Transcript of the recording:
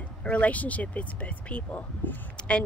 A relationship is both people. And